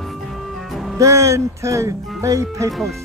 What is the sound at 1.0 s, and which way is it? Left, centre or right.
Speech, right.